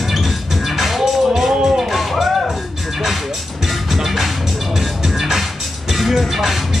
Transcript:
몇 번째요?